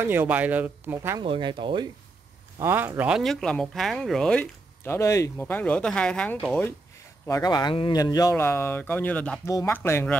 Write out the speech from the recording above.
Nhiều bầy là 1 tháng 10 ngày tuổi. Đó, rõ nhất là 1 tháng rưỡi trở đi, 1 tháng rưỡi tới 2 tháng tuổi là các bạn nhìn vô là coi như là đập vô mắt liền rồi.